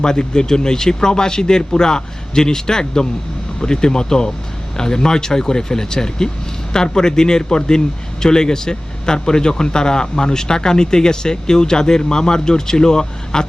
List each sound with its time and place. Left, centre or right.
0.0 s speech: left